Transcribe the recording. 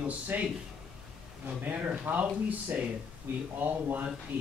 Safe. No matter how we say it, we all want peace.